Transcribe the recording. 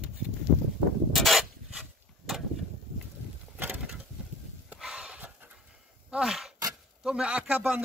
Ah, to me acaban.